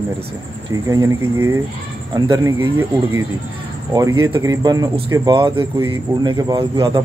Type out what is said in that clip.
मेरे से, ठीक है, यानी कि ये अंदर नहीं गई, ये उड़ गई थी। और ये तकरीबन उसके बाद कोई उड़ने के बाद कोई आधा।